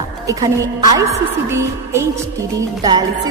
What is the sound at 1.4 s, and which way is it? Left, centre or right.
A man's voice, centre.